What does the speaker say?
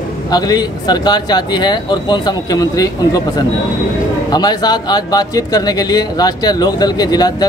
अगली सरकार चाहती है और कौन सा मुख्यमंत्री उनको पसंद है। हमारे साथ आज बातचीत करने के लिए राष्ट्रीय लोकदल के जिलाध्यक्ष।